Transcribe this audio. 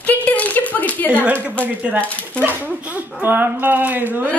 കിട്ടി, എനിക്കിപ്പോ കിട്ടിയതാ. ഇവൾക്കിപ്പോ കിട്ടിയതാ.